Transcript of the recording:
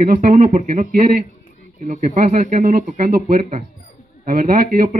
Que no está uno porque no quiere, que lo que pasa es que anda uno tocando puertas. La verdad que yo